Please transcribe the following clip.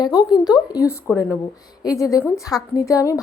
এটাকেও কিন্তু ইউজ করে নেব। এই যে দেখুন ছাঁকনিতে আমি।